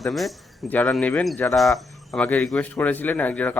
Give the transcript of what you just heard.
মাধ্যমে যারা নেবেন, যারা আমাকে রিকোয়েস্ট করেছিলেন এক জোড়া।